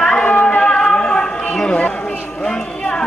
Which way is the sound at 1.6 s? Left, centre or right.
Centre.